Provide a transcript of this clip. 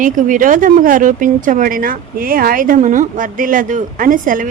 నీకు విరోధముగా రూపించబడిన ఏ ఆయుధమును వర్ధిల్లదు అని సెలవి.